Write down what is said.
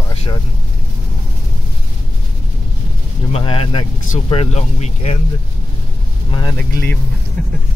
Bakasyon. Yung mga nag super long weekend, mga nag-leave.